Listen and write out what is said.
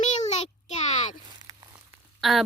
Millekään.